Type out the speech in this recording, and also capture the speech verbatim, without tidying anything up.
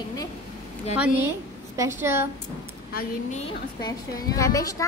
Ni. Jadi ni special hari ni specialnya cabbage.